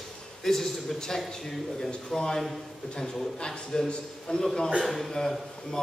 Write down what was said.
This is to protect you against crime, potential accidents, and look after you in the